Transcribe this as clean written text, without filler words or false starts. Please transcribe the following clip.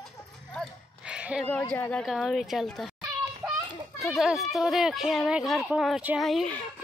ये बहुत ज़्यादा गाँव में चलता है। तो दोस्तों देखिए मैं घर पहुँच आई।